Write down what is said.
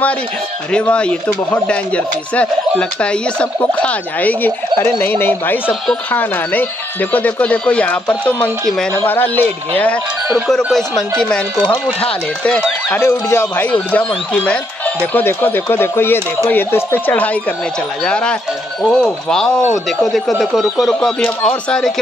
हमारी। अरे वाह, ये तो बहुत डेंजर फिश है, लगता है ये सबको खा जाएगी। अरे नहीं नहीं भाई, सबको खाना नहीं। देखो देखो देखो, यहाँ पर तो मंकी मैन हमारा लेट गया है। रुको रुको, इस मंकी मैन को हम उठा लेते हैं। अरे उठ जाओ भाई, उठ जाओ मंकी मैन। देखो देखो देखो देखो, ये देखो, ये तो इस पे चढ़ाई करने चला जा रहा है। ओ वाह, देखो देखो देखो, रुको रुको, अभी हम और सारे।